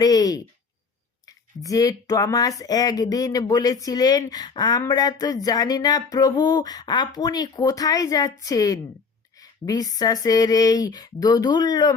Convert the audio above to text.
যে টমাস একদিন বলেছিলেন, আমরা তো জানি না প্রভু আপনি কোথায় যাচ্ছেন। বিশ্বাসের এই দোদুল্য।